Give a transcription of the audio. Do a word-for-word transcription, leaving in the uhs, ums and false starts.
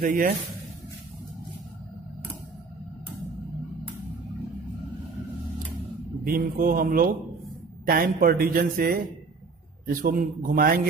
रही है। बीम को हम लोग टाइम पर डिवीजन से इसको हम घुमाएंगे।